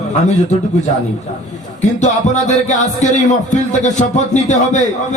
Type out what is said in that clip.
আমি যতটুকু জানি। কিন্তু আপনাদেরকে আজকের এই মাহফিল থেকে শপথ নিতে হবে।